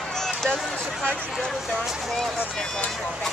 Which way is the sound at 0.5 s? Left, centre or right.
Centre.